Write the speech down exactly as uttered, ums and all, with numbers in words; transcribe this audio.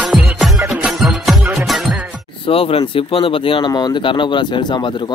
So friends, இப்போ வந்து பார்த்தீங்கன்னா நம்ம வந்து கர்ணபுரா சேல்ஸ் தான் பார்த்துருக்கோம்.